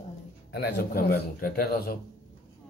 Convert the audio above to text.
Enak, Sob, gambarmu. Dadar to, Sob?